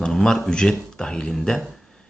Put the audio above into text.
Var ücret dahilinde.